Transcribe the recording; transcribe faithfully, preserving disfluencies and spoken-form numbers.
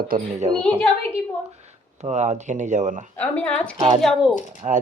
তোর নিয়ে যাবো। নিয়ে যাবে কি বল? তো আজকে নিয়ে যাবো না। আমি আজকেই যাবো। আজ।